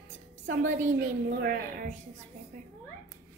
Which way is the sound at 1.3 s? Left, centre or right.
Right.